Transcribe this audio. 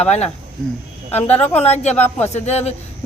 না। আমরা কোন আজ যে বাপ মসজিদে।